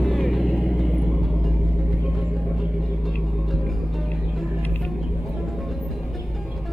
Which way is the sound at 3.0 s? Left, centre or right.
Centre.